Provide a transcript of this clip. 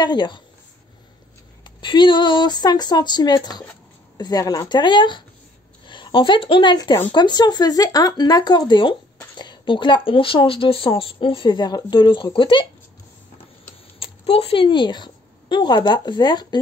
Puis nos 5 cm vers l'intérieur. En fait, on alterne, comme si on faisait un accordéon. Donc là, on change de sens, on fait vers de l'autre côté. Pour finir, on rabat vers